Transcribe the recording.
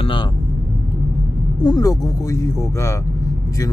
उन लोगों को ही होगा।